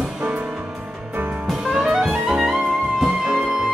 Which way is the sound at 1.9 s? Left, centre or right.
Centre.